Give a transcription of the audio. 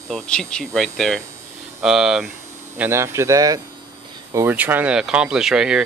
Little cheat sheet right there. And after that, what we're trying to accomplish right here.